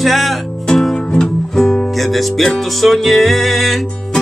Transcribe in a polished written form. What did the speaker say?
Que despierto soñé.